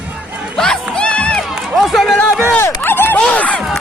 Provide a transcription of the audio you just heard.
Bas Ömer abi! Bas!